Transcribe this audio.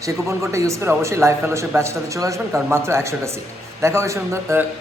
সেই কুপন কোডটা ইউজ করে অবশ্যই লাইফ ফেলোশিপ ব্যাচটাতে চলে আসবেন, কারণ মাত্র 100টা সিট। দেখা হবে সুন্দর।